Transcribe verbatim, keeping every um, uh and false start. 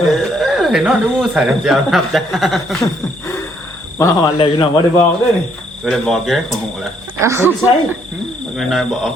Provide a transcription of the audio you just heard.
เห็นนอนดูใส่น้ำเจียวน้ำจ้า มาหอดเลยพี่น้องบ่ได้บอกด้วยนี่ ไม่ได้บอกแกของหูแล้ว ไม่ใช่ ไม่นายบอก.